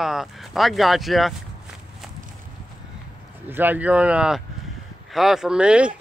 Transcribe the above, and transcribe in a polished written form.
I gotcha. Is that going to hire for me?